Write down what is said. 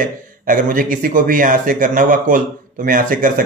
अगर मुझे किसी को भी यहाँ से करना हुआ कॉल तो मैं यहाँ से कर सकता।